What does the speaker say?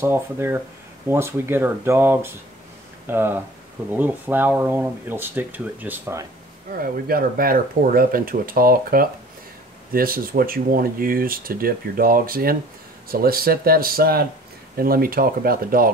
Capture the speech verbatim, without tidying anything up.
Off of there. Once we get our dogs uh, with a little flour on them, it'll stick to it just fine. All right, we've got our batter poured up into a tall cup. This is what you want to use to dip your dogs in. So let's set that aside and let me talk about the dog.